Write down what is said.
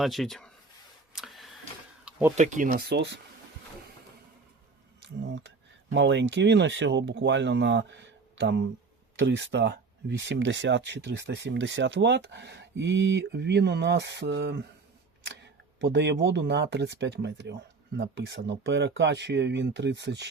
Значить, от такий насос. От. Маленький, він усього буквально на там 380 чи 370 Вт. І він у нас подає воду на 35 метрів. Написано. Перекачує він 36.